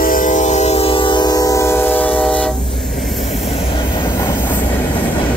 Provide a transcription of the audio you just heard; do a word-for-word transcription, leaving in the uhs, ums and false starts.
(no speech)